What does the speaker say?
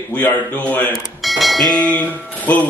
We are doing Bean Boozled.